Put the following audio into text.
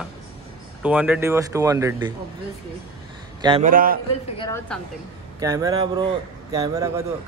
200D was 200D. Obviously. Camera. We will figure out something. Camera bro, camera का तो।